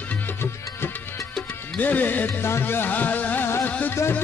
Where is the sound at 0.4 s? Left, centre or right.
Left.